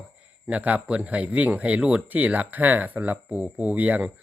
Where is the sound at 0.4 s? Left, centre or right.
Right.